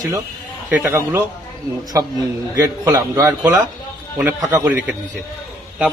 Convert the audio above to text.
ছিল, সেই টাকাগুলো সব গেট খোলা, ড্রয়ার খোলা, ওখানে ফাঁকা করে রেখে দিয়েছে।